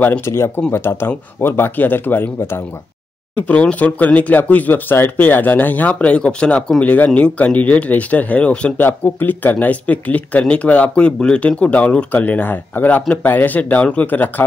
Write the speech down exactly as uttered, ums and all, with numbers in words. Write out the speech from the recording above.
बारे में चलिए आपको मैं बताता हूँ और बाकी अदर के बारे में बताऊँगा। प्रॉब्लम सॉल्व करने के लिए आपको इस वेबसाइट पे आ जाना है। यहाँ पर एक ऑप्शन आपको मिलेगा new candidate register है, ऑप्शन पे आपको क्लिक करना है। इस पर क्लिक करने के बाद आपको ये बुलेटिन को डाउनलोड कर लेना है। अगर आपने पहले से डाउनलोड करके रखा।